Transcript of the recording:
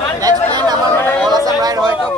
Next plane আমাৰ মানে all Assam ride হয়তো।